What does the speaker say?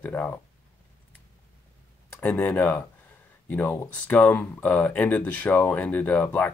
It out. And then, you know, Scum ended the show, ended Black.